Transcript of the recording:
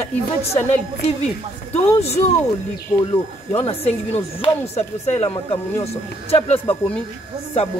Yvette Chanel TV toujours likolo. Yango nasengi bino, zwa mosapi, osalela makambo nyonso, tia place bakomi sabo.